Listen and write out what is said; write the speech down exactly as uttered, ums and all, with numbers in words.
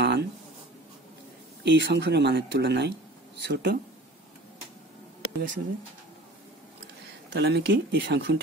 মান এই ফাংশনের মানের তুলনায় ছোট, ঠিক আছে যে? তাহলে আমি কি এই ফাংশনটি।